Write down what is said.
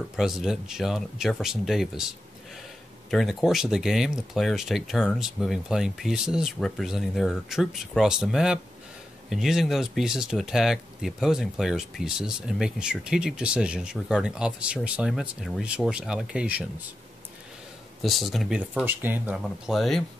President John Jefferson Davis. During the course of the game, the players take turns moving playing pieces representing their troops across the map and using those pieces to attack the opposing player's pieces and making strategic decisions regarding officer assignments and resource allocations. This is going to be the first game that I'm going to play.